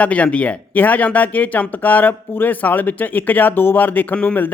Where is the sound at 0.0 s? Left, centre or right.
Centre.